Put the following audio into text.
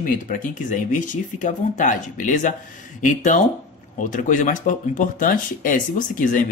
Para quem quiser investir, fique à vontade, beleza? Então, outra coisa mais importante é, se você quiser